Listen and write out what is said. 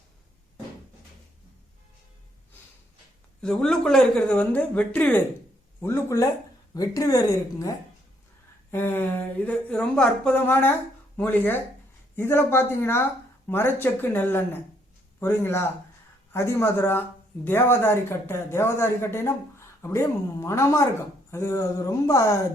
இது உள்ளுக்குள்ளே இருக்கிறது வந்து வெற்றி வேர். உள்ளுக்குள்ளே வெற்றி வேர் இருக்குங்க. இது ரொம்ப அற்புதமான மூலிகை. இதில் பார்த்தீங்கன்னா மரச்செக்கு நல்லெண்ணெய், புரியுங்களா? அதிமதுரம், தேவதாரி கட்டை. தேவதாரி கட்டைன்னா அப்படியே மணமாக இருக்கும். அது அது ரொம்ப.